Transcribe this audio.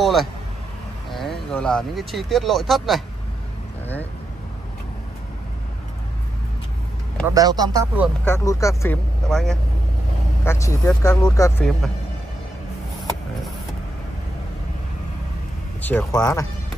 Này. Đấy, rồi là những cái chi tiết nội thất này. Đấy. Nó đều tăm tắp luôn, các nút các phím các bác nhé. Các chi tiết, các nút các phím này. Đấy. Chìa khóa này.